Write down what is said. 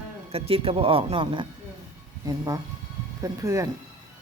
กระจิตก็บ่ออกนอกนะ เห็นบ่ เพื่อนๆ